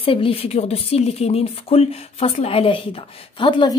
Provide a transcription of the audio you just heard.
Les figures de style اللي كاينين في كل فصل على حده. في هاد.